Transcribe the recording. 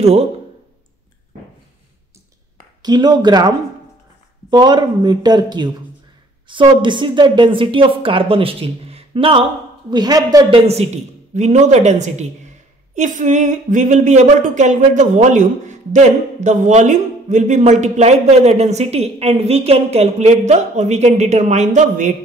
Kilogram per meter cube. So this is the density of carbon steel. Now we have the density, we know the density. If we will be able to calculate the volume, then the volume will be multiplied by the density and we can calculate the, or we can determine the weight.